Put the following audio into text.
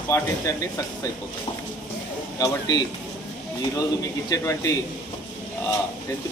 పాటించండి, సక్సెస్ అయిపోతుంది. కాబట్టి ఈరోజు మీకు ఇచ్చేటువంటి 10th.